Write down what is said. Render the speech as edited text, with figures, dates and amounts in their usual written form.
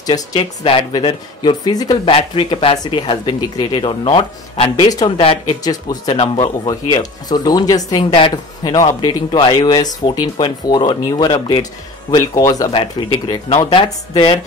Just checks that whether your physical battery capacity has been degraded or not, and based on that it just puts the number over here. So don't just think that, you know, updating to iOS 14.4 or newer updates will cause a battery degrade. Now that's there.